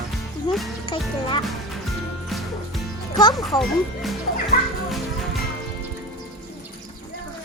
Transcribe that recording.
อือฮึเคยกินแล้ว ขมขม.